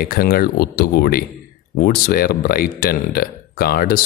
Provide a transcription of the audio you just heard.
മേഘങ്ങൾ ഒത്തുകൂടി. Woods were brightened. കാട്.